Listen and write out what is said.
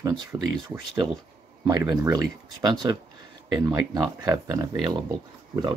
For these were still, might have been really expensive and might not have been available without.